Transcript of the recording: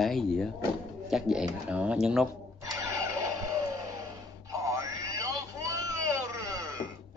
Gì á, chắc vậy. Đó, nhấn nút.